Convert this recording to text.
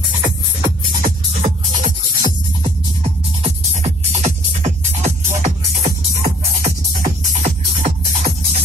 (no speech)